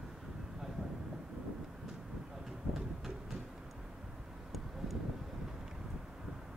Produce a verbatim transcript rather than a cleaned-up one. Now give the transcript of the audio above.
Five five. Five.